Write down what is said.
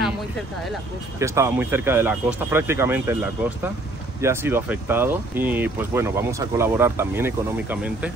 Muy cerca de la costa. Que estaba muy cerca de la costa, prácticamente en la costa, y ha sido afectado. Y pues bueno, vamos a colaborar también económicamente.